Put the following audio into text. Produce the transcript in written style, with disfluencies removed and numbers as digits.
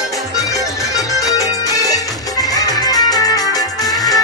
(no speech)